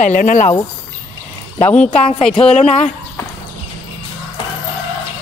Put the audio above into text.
แล้วนะเหลา เหลาหูกลางใส่เธอแล้วนะ